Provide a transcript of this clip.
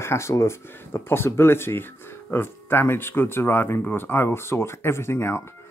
Hassle of the possibility of damaged goods arriving, because I will sort everything out.